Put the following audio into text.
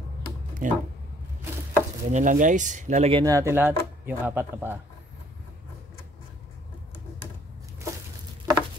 Yan. So ganyan lang guys. Lalagyan na natin lahat yung apat na paa.